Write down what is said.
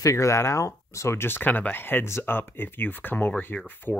Figure that out. So just kind of a heads up if you've come over here for